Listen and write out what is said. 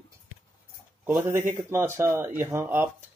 को देखिए कितना अच्छा यहाँ आप।